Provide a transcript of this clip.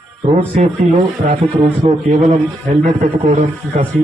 road సేఫ్టీలో, traffic రూల్స్లో కేవలం helmet పెట్టుకోవడం ఇంకా సీట్